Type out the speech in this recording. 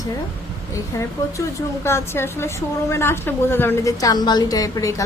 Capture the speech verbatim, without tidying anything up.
এখানে প্রচুর ঝুমকা আছে। আসলে শোরুমে না আসলে বোঝা যাবে না যে চানবালি টাইপের এই।